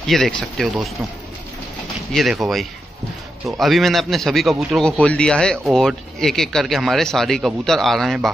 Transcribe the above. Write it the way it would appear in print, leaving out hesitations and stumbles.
ये देख सकते हो दोस्तों, ये देखो भाई। तो अभी मैंने अपने सभी कबूतरों को खोल दिया है और एक एक करके हमारे सारे कबूतर आ रहे हैं बाहर।